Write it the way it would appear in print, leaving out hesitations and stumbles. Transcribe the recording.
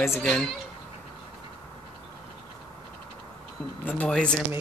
Boys are doing. The boys are making.